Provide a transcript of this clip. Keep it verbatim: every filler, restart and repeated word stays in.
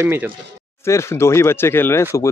में चलता है। सिर्फ दो ही बच्चे खेल रहे हैं। सुपुत्र।